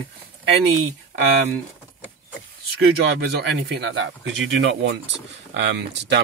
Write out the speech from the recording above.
any screwdrivers or anything like that, because you do not want to damage.